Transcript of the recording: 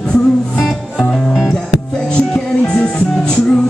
Proof that perfection can exist in the truth.